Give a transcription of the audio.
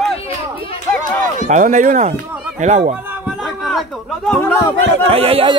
¿A dónde hay una? El agua. Ay, ay, ay.